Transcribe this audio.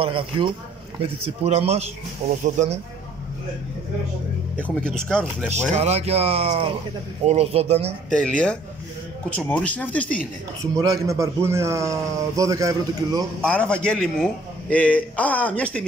Παραγαδιού με τη τσιπούρα μας, ολοζώντανη. Έχουμε και τους κάρους βλέπω, Σκαράκια ολοζώντανη. Τέλεια. Κουτσουμούρες είναι αυτές, τι είναι; Κουτσουμουράκι με μπαρμπούνια 12 ευρώ το κιλό. Άρα, Βαγγέλη μου, μια στιγμή.